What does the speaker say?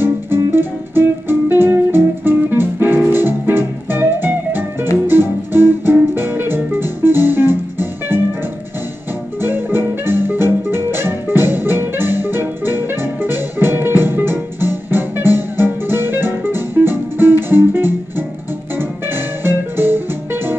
(no speech)